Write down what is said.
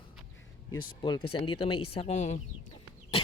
Useful. Kasi andito may isa kong